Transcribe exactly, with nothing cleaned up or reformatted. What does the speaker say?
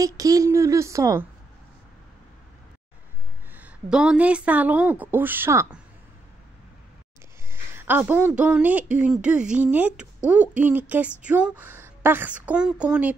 Qu'ils ne le sont. Donner sa langue au chat. Abandonner une devinette ou une question parce qu'on connaît.